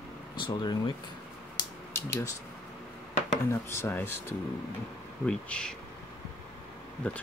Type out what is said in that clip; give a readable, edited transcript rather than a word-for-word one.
Soldering wick, just enough size to reach the